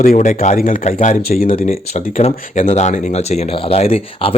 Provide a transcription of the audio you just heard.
യോടെ കാര്യങ്ങൾ കൈകാര്യം ചെയ്യുന്നതിന് ശ്രദ്ധിക്കണം എന്നതാണ് നിങ്ങൾ ചെയ്യേണ്ടത്. അതായത്.